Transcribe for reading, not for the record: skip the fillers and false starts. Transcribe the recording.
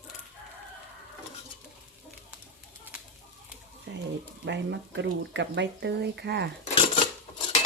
ใส่ใบมะกรูดกับใบเตยค่ะ